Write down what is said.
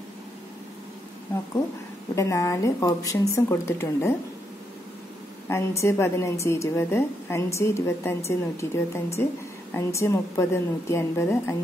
നോക്കൂ, ഇവിടെ 4 ഓപ്ഷൻസും കൊടുത്തിട്ടുണ്ട്. 5 15 20, 5 25 125, 5 30 150.